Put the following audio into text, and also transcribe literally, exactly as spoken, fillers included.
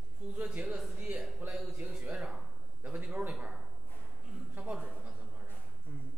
出租车劫个司机，后来又劫个学生，在温家沟那块儿，上报纸了吗？听说是。嗯。